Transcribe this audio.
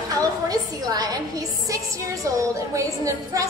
California sea lion. He's 6 years old and weighs an impressive